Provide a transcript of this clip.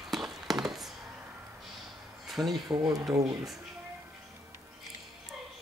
It's $24.